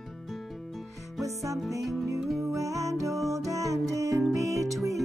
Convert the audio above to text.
With something new and old and in between.